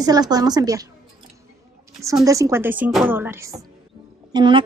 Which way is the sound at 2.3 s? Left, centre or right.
Centre.